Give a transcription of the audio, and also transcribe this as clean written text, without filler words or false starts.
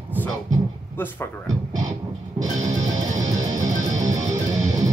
So let's fuck around.